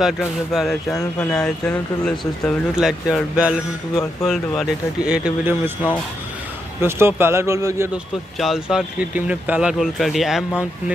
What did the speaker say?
से पहले चैनल पर नया चैनल को सब्सक्राइब, लाइक और बेल आइकन को ऑल पर दबा दें ताकि एक वीडियो मिस ना हो। दोस्तों पहला गोल हो गया दोस्तों, चालसा की टीम ने पहला गोल कर दिया। एम माउंट ने।